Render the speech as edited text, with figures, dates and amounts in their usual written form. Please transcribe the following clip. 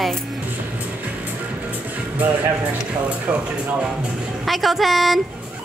But I haven't actually color coded and all that. Hi, Colton.